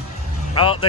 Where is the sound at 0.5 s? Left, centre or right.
Centre.